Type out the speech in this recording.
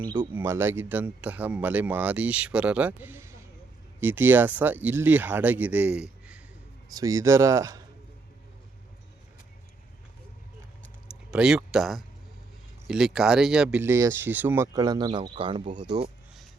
ಮಲಗಿದಂತಹ ಮಲೆ ಮಹದೇಶ್ವರರ ಇತಿಹಾಸ ಇಲ್ಲಿ ಅಡಗಿದೆ. ಸೊ ಇದರ ಪ್ರಯುಕ್ತ ಇಲ್ಲಿ ಕಾರೆಯ ಬಿಲ್ಲೆಯ ಶಿಶು ಮಕ್ಕಳನ್ನು ನಾವು ಕಾಣಬಹುದು.